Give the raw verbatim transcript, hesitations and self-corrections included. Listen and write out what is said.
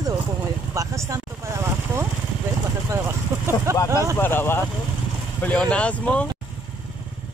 Como bajas tanto para abajo, ¿ves? Bajas para abajo. Bajas para abajo. Pleonasmo.